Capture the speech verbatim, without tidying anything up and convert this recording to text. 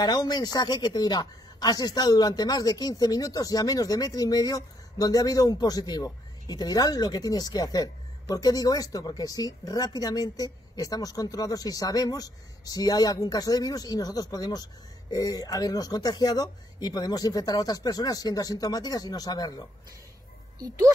Un mensaje que te dirá: has estado durante más de quince minutos y a menos de metro y medio donde ha habido un positivo. Y te dirán lo que tienes que hacer. ¿Por qué digo esto? Porque sí, rápidamente estamos controlados y sabemos si hay algún caso de virus y nosotros podemos eh, habernos contagiado y podemos infectar a otras personas siendo asintomáticas y no saberlo. ¿Y tú?